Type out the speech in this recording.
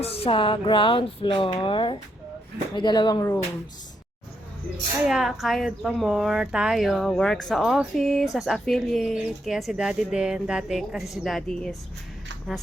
Sa ground floor, may dalawang rooms. Kaya, kayod pa more tayo, work sa office, as affiliate. Kaya si Daddy din, dati kasi si Daddy is nasa